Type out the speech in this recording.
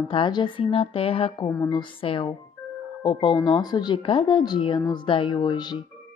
Vontade assim na terra como no céu. O pão nosso de cada dia nos dai hoje.